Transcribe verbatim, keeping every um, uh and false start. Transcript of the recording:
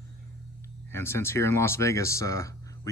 And since here in Las Vegas, uh, we